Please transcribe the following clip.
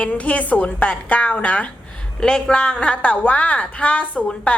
นที่ 089 นะ เลขล่างนะคะ แต่ว่าถ้า